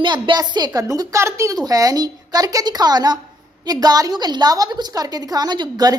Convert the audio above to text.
मैं वैसे कर लूंगी। करती तो तू है नहीं, करके दिखा ना। ये गालियों के अलावा भी कुछ करके दिखाना जो।